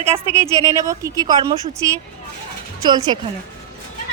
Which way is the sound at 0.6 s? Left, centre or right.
Centre.